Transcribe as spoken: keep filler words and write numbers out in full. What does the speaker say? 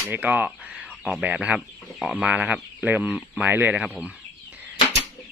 นี่ก็ ออกแบบนะครับ ออกมาแล้วครับ เริ่มไม้เรื่อยนะครับผม